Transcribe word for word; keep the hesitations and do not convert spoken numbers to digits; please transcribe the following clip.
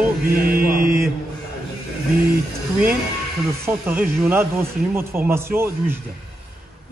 بتكوين في le centre régional d'enseignement de formation de وجده.